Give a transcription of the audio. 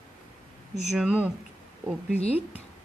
Je monte oblique.